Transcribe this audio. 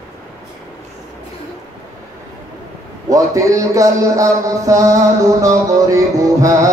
وتلك الأمثال نضربها.